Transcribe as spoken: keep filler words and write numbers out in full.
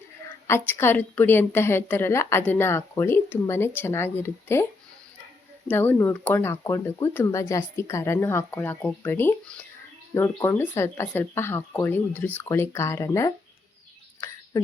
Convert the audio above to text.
ಅಚ್ಚ ಖಾರದ ಪುಡಿ ಅಂತ ಹೇಳ್ತಾರಲ್ಲ, ಅದನ್ನು ಹಾಕ್ಕೊಳ್ಳಿ, ತುಂಬಾ ಚೆನ್ನಾಗಿರುತ್ತೆ. ನಾವು ನೋಡ್ಕೊಂಡು ಹಾಕ್ಕೊಳ್ಬೇಕು, ತುಂಬ ಜಾಸ್ತಿ ಖಾರನೂ ಹಾಕ್ಕೊಳಕ್ಕೆ ಹೋಗಬೇಡಿ. ನೋಡಿಕೊಂಡು ಸ್ವಲ್ಪ ಸ್ವಲ್ಪ ಹಾಕ್ಕೊಳ್ಳಿ, ಉದುರಿಸ್ಕೊಳ್ಳಿ ಖಾರನ. ನೋಡಿ.